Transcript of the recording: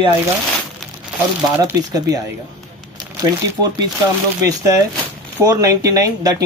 आएगा और 12 पीस का भी आएगा। 24 पीस का हम लोग बेचता है 499, that.